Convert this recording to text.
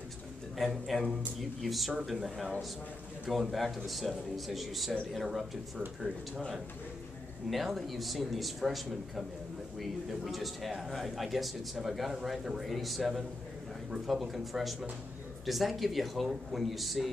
And you've served in the House going back to the 70s, as you said, interrupted for a period of time. Now that you've seen these freshmen come in that we just had, I guess it's, have I got it right? There were 87 Republican freshmen. Does that give you hope when you see